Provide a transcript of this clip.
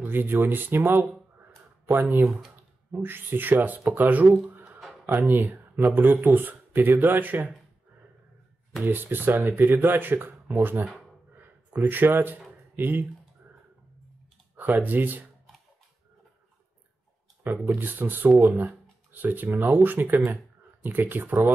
Видео не снимал по ним. Ну, сейчас покажу. Они на Bluetooth передаче. Есть специальный передатчик. Можно включать и ходить как бы дистанционно с этими наушниками. Никаких проводов.